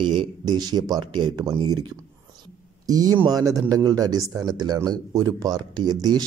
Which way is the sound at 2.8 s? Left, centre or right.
Centre.